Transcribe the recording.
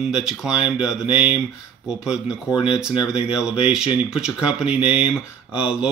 That you climbed, the name. We'll put in the coordinates and everything, the elevation. You can put your company name, logo.